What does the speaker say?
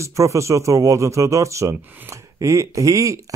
Professor Thorvaldsen Thordarson. He